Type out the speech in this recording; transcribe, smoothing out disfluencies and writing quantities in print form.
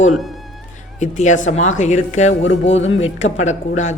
வித்தியாசமாக இருக்க ஒருபோதும் வெட்கப்படக்கூடாது.